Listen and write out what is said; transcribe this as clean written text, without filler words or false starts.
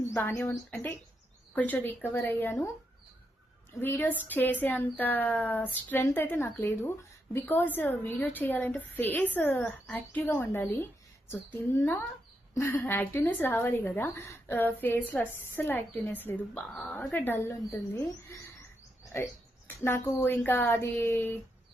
బాగానే అంటే కొంచెం రికవర్ అయ్యాను. వీడియోస్ చేసే అంత స్ట్రెంగ్త్ అయితే నాకు లేదు. Because video చేయాలంటే ఫేస్ యాక్టివ్గా ఉండాలి. సో తిన్నా యాక్టివ్నెస్ రావాలి కదా. ఫేస్లో అస్సలు యాక్టివ్నెస్ లేదు, బాగా డల్ ఉంటుంది నాకు. ఇంకా అది.